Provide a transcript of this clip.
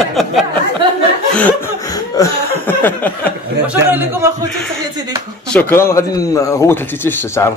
وشكرا لكم اخوتي، تحياتي لكم. شكرا. غادي نغوت لتيتيش تعرف.